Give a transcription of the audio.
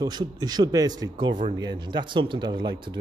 So it should basically govern the engine. That's something that I like to do.